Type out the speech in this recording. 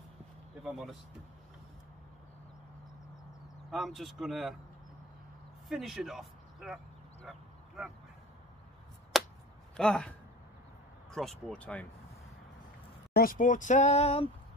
If I'm honest. I'm just gonna finish it off. Ah, crossbow time. Crossbow time!